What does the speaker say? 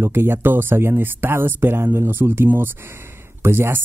Lo que ya todos habían estado esperando en los últimos, pues ya.